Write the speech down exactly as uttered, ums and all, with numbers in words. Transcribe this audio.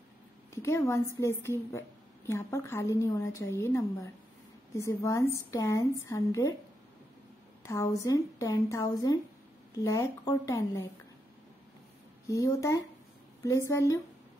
ठीक है, ones place की यहाँ पर खाली नहीं होना चाहिए नंबर, जैसे ones, tens, hundred, thousand, ten thousand, lakh और टेन लैख, यही होता है प्लेस वैल्यू।